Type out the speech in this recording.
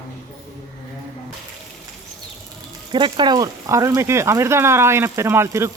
திருக்கடவூர் அருள்மிகு அமிர்தநாராயண பெருமாள்.